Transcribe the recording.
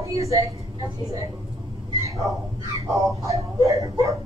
Music. No music.